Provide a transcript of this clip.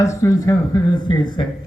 आज तुमच्या परत येत आहे.